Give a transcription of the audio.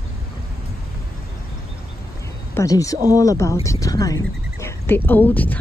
But it's all about time. The old